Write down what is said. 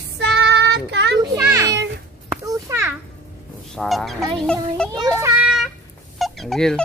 Rusa, come here. Rusa. Rusa. Rusa. Panggil.